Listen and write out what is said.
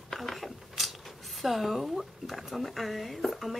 Okay, so that's on my eyes. On my